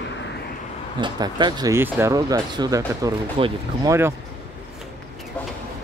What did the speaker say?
Вот так. Также есть дорога отсюда, которая выходит к морю.